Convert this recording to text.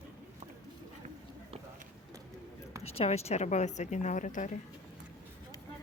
Що ви ще робили сьогодні на ораторії?